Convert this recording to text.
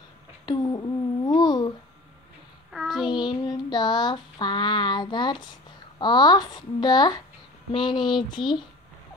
To came the fathers of the Menezes.